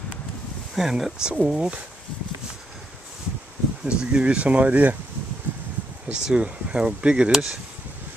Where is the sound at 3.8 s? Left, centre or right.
Centre.